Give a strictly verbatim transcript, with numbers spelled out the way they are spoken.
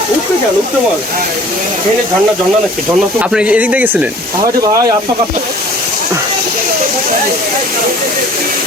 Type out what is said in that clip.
উপরে কেন উপরে মার। এখানে ঝর্ণা ঝর্ণা নাকি ঝর্ণা তো। আপনি কি এদিক দিয়ে গেছিলেন? আরে ভাই, আপা কাপা।